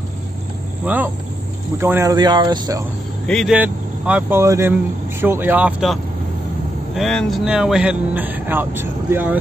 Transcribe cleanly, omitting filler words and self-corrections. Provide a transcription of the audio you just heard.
Well, we're going out of the RSL. He did, I followed him shortly after, and now we're heading out of the